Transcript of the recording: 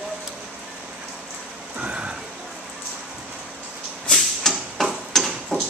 (no speech)